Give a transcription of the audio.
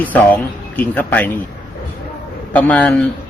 ที่สองกินเข้าไปนี่ ประมาณ